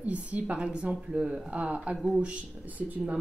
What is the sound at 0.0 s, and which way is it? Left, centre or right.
Speech, right.